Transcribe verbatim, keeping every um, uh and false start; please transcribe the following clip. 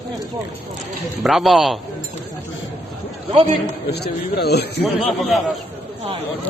Brawo! Już cię wybrał.